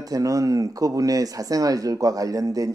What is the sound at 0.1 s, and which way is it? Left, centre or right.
Speech, right.